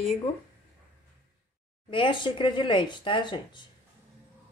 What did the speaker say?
Trigo, meia xícara de leite, tá, gente?